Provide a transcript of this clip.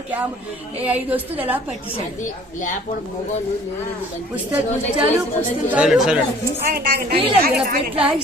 ఐదు వస్తువులు ఎలా పట్టేశాడు. పుస్తకాలు పుస్తకాలు. సైలెంట్. ఇలా పెట్ల.